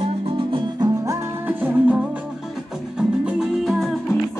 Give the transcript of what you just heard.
Falar de amor, minha.